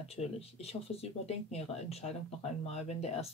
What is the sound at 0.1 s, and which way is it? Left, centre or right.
Speech, centre.